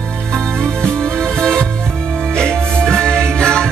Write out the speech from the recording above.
It's strange.